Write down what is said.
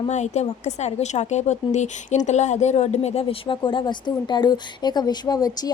అయితే ఒక్కసారిగా షాక్ అయిపోతుంది. ఇంతలో అదే రోడ్డు మీద విశ్వ కూడా వస్తూ ఉంటాడు. ఇక విశ్వ వచ్చి.